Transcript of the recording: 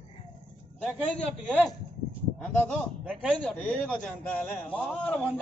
ଦେଖେଇ ଦିଅ ଟିକେ। ହେନ୍ତା ତ? ଦେଖେଇ ଦିଅ ଟିକେ। ଠିକ୍ ଅଛେ, ହେନ୍ତା ହେଲେ। ମୋର ଭଞ୍ଜା।